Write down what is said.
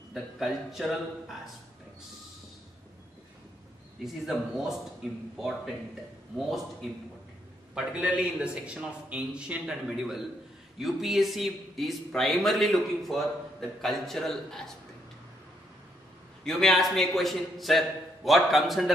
The cultural aspects. This is the most important, most important. Particularly in the section of ancient and medieval, UPSC is primarily looking for the cultural aspect. You may ask me a question, sir, what comes under